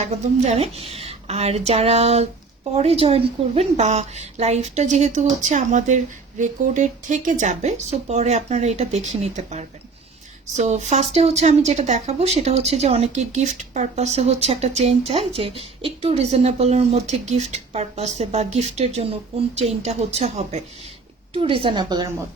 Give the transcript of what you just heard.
স্বাগতম জানাই। আর যারা পরে জয়েন করবেন বা লাইভটা যেহেতু হচ্ছে আমাদের রেকর্ডেড থেকে যাবে, সো পরে আপনারা এটা দেখে নিতে পারবেন। সো ফার্স্টে হচ্ছে আমি যেটা দেখাবো সেটা হচ্ছে যে অনেকে গিফট পারপাসে হচ্ছে একটা চেইন চাই, যে একটু রিজনেবলের মধ্যে গিফট পারপাসে বা গিফটের জন্য কোন চেইনটা হচ্ছে হবে একটু রিজনেবলের মধ্যে।